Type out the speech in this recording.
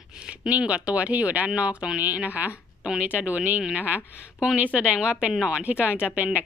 นิ่งกว่าตัวที่อยู่ด้านนอกตรงนี้นะคะ ตรงนี้จะดูนิ่งนะคะ พวกนี้แสดงว่าเป็นหนอนที่กำลังจะเป็นดัก